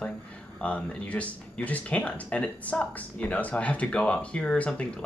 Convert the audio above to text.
And you just can't, and it sucks, you know? So I have to go out here or something to